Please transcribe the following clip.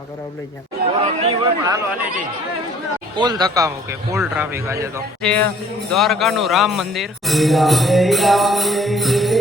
ફૂલ ધક્કા મૂકે, full traffic આજે તો. છે દ્વારકાનું રામ મંદિર.